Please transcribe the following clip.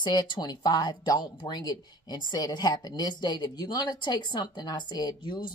Said 25, don't bring it and said it happened this date. If you're going to take something, I said, use.